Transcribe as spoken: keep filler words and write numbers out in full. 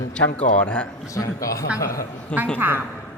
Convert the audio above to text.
ช่างก่อนะฮะ ช่างก็ ตั้งตั้งฉาบ